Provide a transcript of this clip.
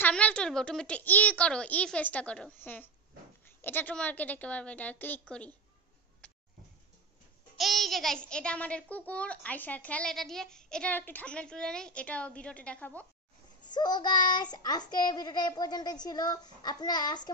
Thumbnail তুলবো, তুমি একটু ই করো, ই ফেসটা করো। হ্যাঁ, এটা তোমাকে দেখতে পারবে, এটা ক্লিক করি। এই যে গাইস, এটা আমাদের কুকুর আয়সা খেলা, এটা দিয়ে এটা একটু থাম্বনেল তুলে নেই, এটা ভিডিওতে দেখাবো। সো গাইস, আজকে ভিডিওটা এ পর্যন্ত ছিল। আপনারা আজকে।